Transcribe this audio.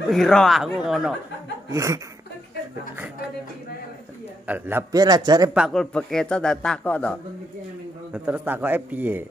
Piro aku ngono. Lah piye lah jare bakul bekecot tak takok to. Terus takoke piye?